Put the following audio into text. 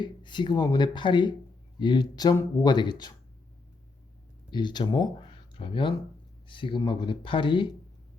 시그마분의 8이 1.5가 되겠죠. 1.5. 그러면 시그마분의 8이